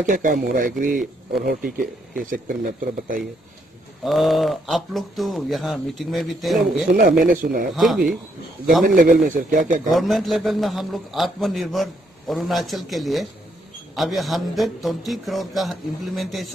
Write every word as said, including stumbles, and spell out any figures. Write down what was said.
क्या काम हो रहा है एग्री और हॉर्टी के, के सेक्टर में, आप थोड़ा बताइए। आप लोग तो यहाँ मीटिंग में भी थे होंगे। सुना, मैंने सुना, हाँ, फिर भी गवर्नमेंट लेवल में सर क्या क्या? गवर्नमेंट लेवल में हम लोग आत्मनिर्भर अरुणाचल के लिए अभी एक सौ बीस करोड़ का इम्प्लीमेंटेशन।